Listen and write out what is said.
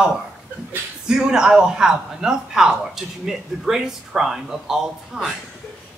Soon I will have enough power to commit the greatest crime of all time.